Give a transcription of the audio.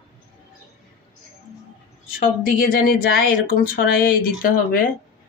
সব দিকে জানি যায় এরকম ছড়াইয়ে দিতে হবে।